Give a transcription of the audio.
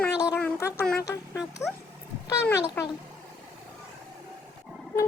ಮಾಡಿರುವಂಥ ಟೊಮಾಟೊ ಹಾಕಿ ಫ್ರೈ ಮಾಡಿಕೊಳ್ಳಿ.